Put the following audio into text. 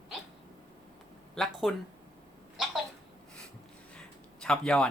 รักคุณ ชอบย่อ